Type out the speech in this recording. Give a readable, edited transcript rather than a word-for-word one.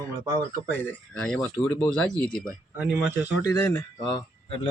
Power કપાઈ જાય. હા, એમાં ધૂળ બહુ જાજી હતી ભાઈ. આની માથે ચોંટી જાય ને. હા. એટલે.